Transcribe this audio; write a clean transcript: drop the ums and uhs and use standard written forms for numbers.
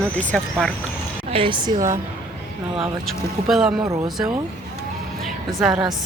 В парк. А я сіла на лавочку, купила морозиво. Зараз.